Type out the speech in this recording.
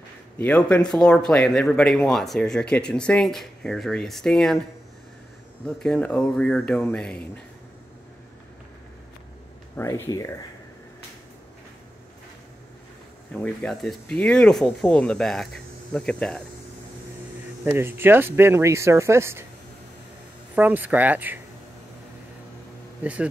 The open floor plan that everybody wants. Here's your kitchen sink. Here's where you stand, looking over your domain. Right here. And we've got this beautiful pool in the back. Look at that. That has just been resurfaced from scratch. This has